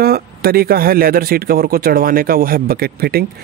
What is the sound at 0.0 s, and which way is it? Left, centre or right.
Speech, right.